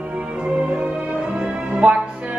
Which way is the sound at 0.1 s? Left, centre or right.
Right.